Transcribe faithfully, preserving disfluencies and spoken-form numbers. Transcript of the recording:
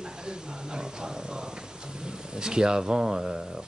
Ce qui est avant.